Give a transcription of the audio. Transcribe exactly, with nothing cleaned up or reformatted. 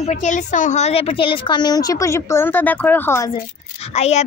Porque eles são rosa é porque eles comem um tipo de planta da cor rosa. Aí é.